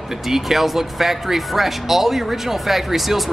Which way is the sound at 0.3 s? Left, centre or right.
Centre.